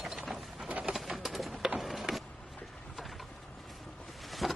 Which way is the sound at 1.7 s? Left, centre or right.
Centre.